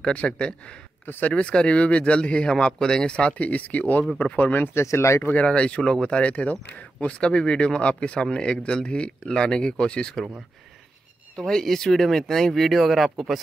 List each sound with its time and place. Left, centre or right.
0.1 s speech: left
1.0 s speech: left
1.3 s speech: centre; by 4.6 s left
4.8 s speech: left
5.3 s speech: left
11.3 s speech: centre